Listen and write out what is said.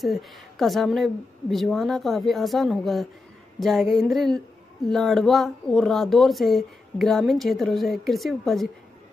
का सामने भिजवाना काफ़ी आसान होगा जाएगा। इंद्री, लाडवा और रादौर से ग्रामीण क्षेत्रों से कृषि उपज।